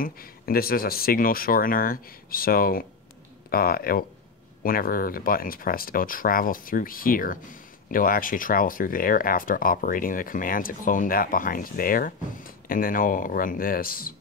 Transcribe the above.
And this is a signal shortener, so whenever the button's pressed, it'll travel through here. It'll actually travel through there after operating the command to clone that behind there. And then I'll run this.